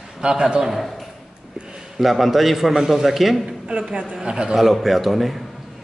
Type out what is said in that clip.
Para los peatones. ¿La pantalla informa entonces a quién? A los peatones. A los peatones.